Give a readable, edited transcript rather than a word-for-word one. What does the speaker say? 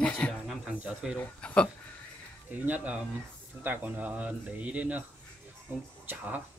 Chỉ là 5 thằng chở thuê thôi. Thứ nhất là chúng ta còn để ý đến ông chở.